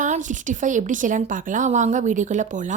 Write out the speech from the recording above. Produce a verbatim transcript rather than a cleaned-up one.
Prawn sixty five எப்படி செய்யலான்னு பார்க்கலாம். வாங்க வீடியோக்குள்ளே போகலாம்.